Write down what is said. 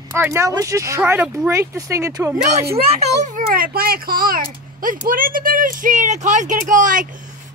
All right, now let's just try to break this thing into a million. No, it's run over it by a car. Let's put it in the middle of the street and the car's gonna go like.